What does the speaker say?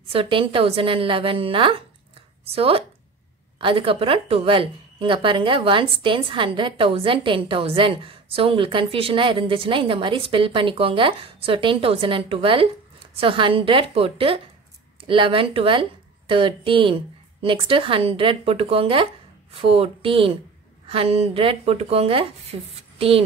So 10,011னா so அதுக்கப்புறம் 12. இங்கே பாருங்கள், ones, tens, hundred, thousand, 10,000. So உங்களுக்கு கன்ஃபியூஷனாக இருந்துச்சுன்னா இந்த மாதிரி ஸ்பெல் பண்ணிக்கோங்க. So 10,012. So 100 போட்டு 11, 12, 13. நெக்ஸ்ட்டு 100 போட்டுக்கோங்க, 14. 100 போட்டுக்கோங்க, 15.